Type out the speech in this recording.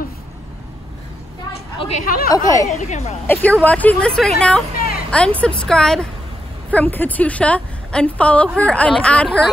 Okay, how about I hold the camera? If you're watching this right now, unsubscribe from Katusha and follow her and add her.